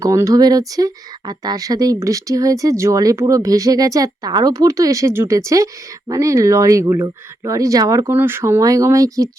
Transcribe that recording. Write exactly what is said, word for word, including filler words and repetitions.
গন্ধ বেরোচ্ছে, আর তার সাথে এই বৃষ্টি হয়েছে, জলে পুরো ভেসে গেছে, আর তার ওপর তো এসে জুটেছে মানে লরিগুলো। লরি যাওয়ার কোনো সময় গমায় কিচ্ছু।